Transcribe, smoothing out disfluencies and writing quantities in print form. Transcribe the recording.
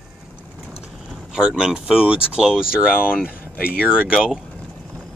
Hartman Foods closed around a year ago.